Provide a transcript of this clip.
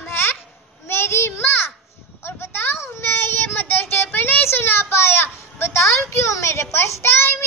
है मेरी माँ। और बताऊं, मैं ये मदर्स डे पे नहीं सुना पाया। बताऊं क्यों? मेरे पास टाइम।